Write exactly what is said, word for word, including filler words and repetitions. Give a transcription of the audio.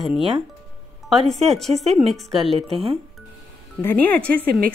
धनिया और इसे अच्छे से मिक्स कर लेते हैं। धनिया अच्छे से मिक्स।